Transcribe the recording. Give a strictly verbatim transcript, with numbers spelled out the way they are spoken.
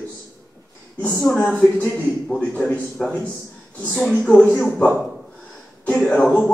Ici, on a infecté des, bon, des Chamaecyparis qui sont mycorhizés ou pas. Quel, alors donc,